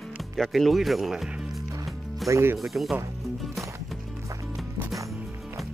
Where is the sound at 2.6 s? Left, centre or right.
Centre.